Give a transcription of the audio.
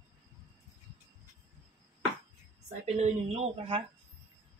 ใส่ไปเลยหนึ่งลูกนะคะ